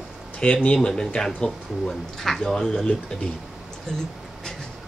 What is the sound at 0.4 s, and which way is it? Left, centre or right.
Speech, left.